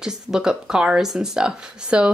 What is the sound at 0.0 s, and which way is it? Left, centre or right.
Speech, centre.